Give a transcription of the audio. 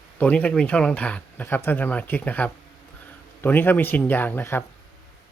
ตัวนี้ก็จะเป็นช่องล้างถ่านนะครับ ท่านสมาชิกนะครับ ตัวนี้ก็มีซีลยางนะครับ